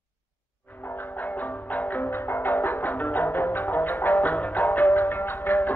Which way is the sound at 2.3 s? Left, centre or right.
Left.